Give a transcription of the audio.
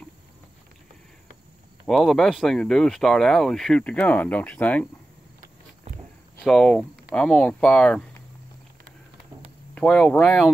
Well, the best thing to do is start out and shoot the gun, don't you think? So I'm going to fire 12 rounds.